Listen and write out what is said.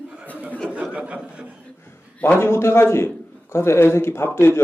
마지 못해가지. 가서 애새끼 밥도 해줘.